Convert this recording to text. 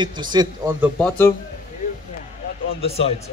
To sit on the bottom here, not on the sides.